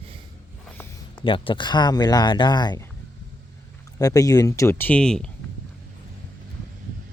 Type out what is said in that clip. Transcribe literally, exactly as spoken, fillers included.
อยากจะข้ามเวลาได้ และไปยืนจุดที่